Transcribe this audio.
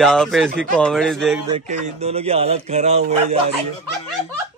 यहाँ पे इसकी कॉमेडी देख देख के इन दोनों की हालत खराब हो जा रही है।